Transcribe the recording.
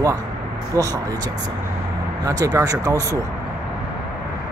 啊，多好的景色！然后这边是高速。